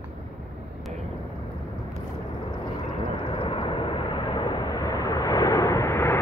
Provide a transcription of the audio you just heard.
(no speech)